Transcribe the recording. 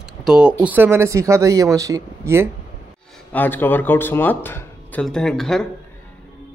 तो उससे मैंने सीखा था ये मशीन। ये आज का वर्कआउट समाप्त, चलते हैं घर।